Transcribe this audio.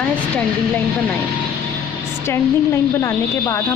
है standing line बनाएं। Standing line बनाने के बाद हम।